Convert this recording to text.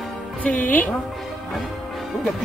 Sí. Ah, vaya.